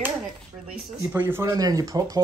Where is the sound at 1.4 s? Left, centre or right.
Right.